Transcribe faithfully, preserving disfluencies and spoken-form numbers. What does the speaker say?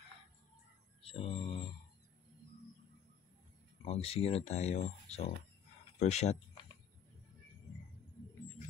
So mag zero tayo. So first shot.